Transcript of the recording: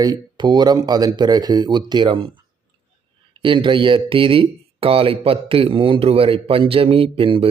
பூரம், அதன் பிறகு உத்திரம். இன்றைய திதி காலை 10:03 வரை பஞ்சமி, பின்பு.